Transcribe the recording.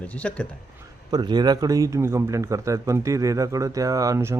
होण्याची शक्यता आहे. पण रेराकडेही तुम्ही कंप्लेंट करतायत, पण ते रेराकडे त्या अनुषंगाने.